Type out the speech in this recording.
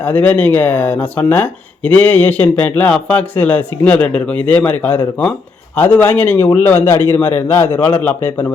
அதுவே நீங்கள் நான் சொன்னேன் இதே ஏஷியன் பெயிண்டில் அஃபாக்ஸில் சிக்னல் ரெட் இருக்கும், இதே மாதிரி கலர் இருக்கும். அது வாங்கி நீங்கள் உள்ளே வந்து அடிக்கிற மாதிரி இருந்தால் அது ரோலரில் அப்ளை பண்ணும்போது.